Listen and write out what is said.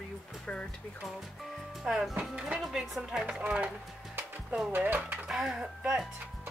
You prefer to be called. You can kind of go big sometimes on the lip, but